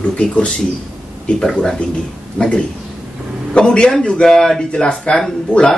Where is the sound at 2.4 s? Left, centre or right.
Left.